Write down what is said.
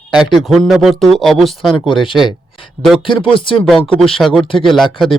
একটি ঘূর্ণাবর্ত অবস্থান করেছে। দক্ষিণ পশ্চিম বঙ্গোপসাগর থেকে লাক্ষাদ্বীপ।